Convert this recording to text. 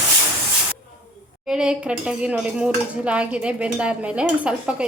ಬೇಳೆ ಕರೆಕ್ಟಾಗಿ ನೋಡಿ 3 ವಿಜಿಲ್ ಆಗಿದೆ. ಬೆಂದಾದಮೇಲೆ ಒಂದು ಸ್ವಲ್ಪ.